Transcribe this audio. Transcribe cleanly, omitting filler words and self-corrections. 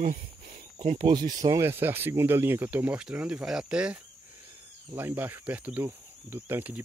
Composição, essa é a segunda linha que eu estou mostrando e vai até lá embaixo, perto do tanque de